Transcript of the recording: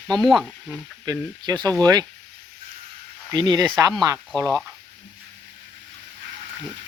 มะม่วงเป็นเขียวเสวย ปีนี้ได้สามหมากขอเลาะ